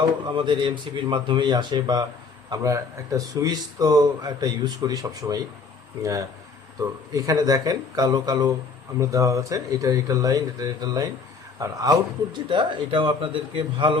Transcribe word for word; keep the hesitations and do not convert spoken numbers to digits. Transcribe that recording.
আমাদের এমসিবির মাধ্যমেই আসে, বা আমরা একটা সুইচ তো একটা ইউজ করি সবসময়। তো এখানে দেখেন কালো কালো আমরা দেওয়া আছে, এটা এটার লাইন, এটা এটার লাইন, আর আউটপুট যেটা, এটাও আপনাদেরকে ভালো।